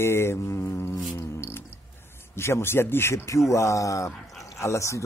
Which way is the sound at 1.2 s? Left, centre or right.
Left.